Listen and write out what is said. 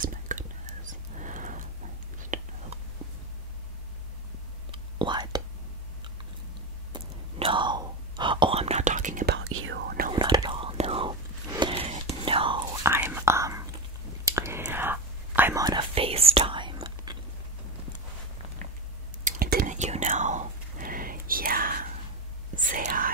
My goodness. What? No. Oh, I'm not talking about you. No, not at all. No. No, I'm on a FaceTime. Didn't you know? Yeah. Say hi.